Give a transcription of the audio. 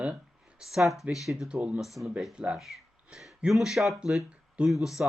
Sert ve şiddet olmasını bekler. Yumuşaklık, duygusal.